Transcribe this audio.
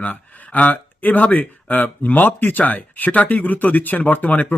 না। এভাবে মব কি চায় সেটাকেই গুরুত্ব দিচ্ছেন বর্তমানে।